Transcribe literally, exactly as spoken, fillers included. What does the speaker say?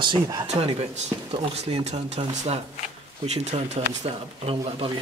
See that? Turny bits that obviously in turn turns that, which in turn turns that, and all that above your